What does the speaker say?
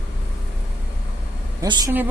Jeszcze nie.